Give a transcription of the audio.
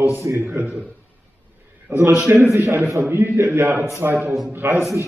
Aussehen könnte. Also man stelle sich eine Familie im Jahre 2030